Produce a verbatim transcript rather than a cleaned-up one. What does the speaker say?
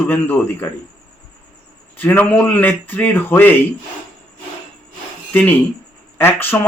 শুভেন্দু অধিকারী। তৃণমূল নেত্রীর হয়েই তিনি একসময়।